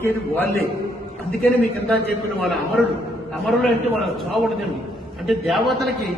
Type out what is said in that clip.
వాళ్ళే. అందుకని మీకు ఇందా చెప్పిన వాళ్ళ అమరులు. అమరులు అంటే వాళ్ళ చావు ఉండదండి. అంటే దేవతలకి.